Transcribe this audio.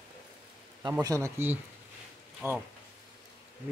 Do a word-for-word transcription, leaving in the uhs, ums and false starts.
Tá mostrando aqui, ó.